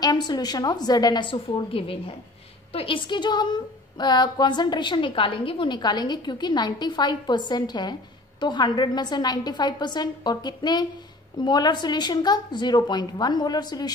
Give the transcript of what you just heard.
M solution of ZnSO4 given है। तो इसकी जो हम कॉन्सेंट्रेशन निकालेंगे वो निकालेंगे, क्योंकि 95% है तो 100 में से 95% और कितने मोलर सोल्यूशन का 0.1 मोलर सोल्यूशन।